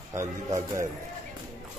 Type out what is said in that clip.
हाँ जी, धागा है।